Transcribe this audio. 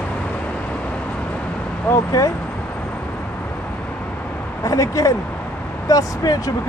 Okay? And again, that's spiritual because